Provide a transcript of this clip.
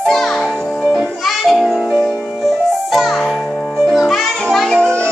Side and in. Side and in.